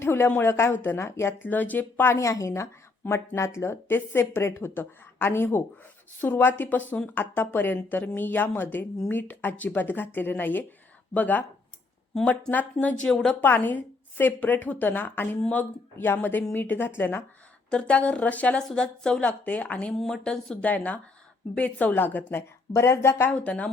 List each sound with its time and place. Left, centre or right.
0.0 s speech: left
2.2 s speech: left
17.7 s speech: centre; by 23.3 s left
23.3 s speech: centre